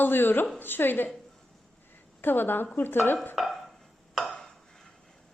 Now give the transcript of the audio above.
Alıyorum. Şöyle tavadan kurtarıp.